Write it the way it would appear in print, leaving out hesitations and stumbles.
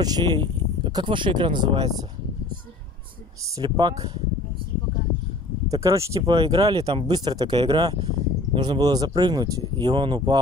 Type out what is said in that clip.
Короче, как ваша игра называется? Слепак. Слепака. Так, короче, типа играли, там быстро такая игра. Нужно было запрыгнуть, и он упал.